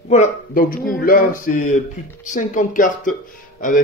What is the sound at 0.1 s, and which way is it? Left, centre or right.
Speech, left.